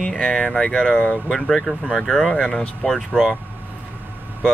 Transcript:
And I got a windbreaker for my girl and a sports bra.